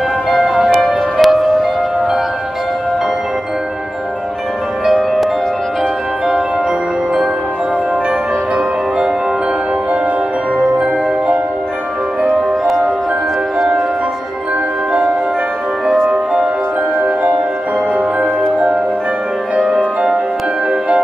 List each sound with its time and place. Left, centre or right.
0.4 s music: centre
13.6 s music: centre